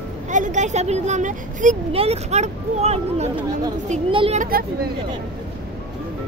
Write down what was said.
Hello guys, അപ്പോൾ നമ്മൾ signal കടക്കുവാണ്. നമുക്ക് സിഗ്നൽ കടക്കാൻ.